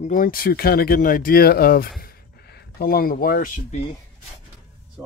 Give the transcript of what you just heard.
I'm going to kind of get an idea of how long the wire should be. So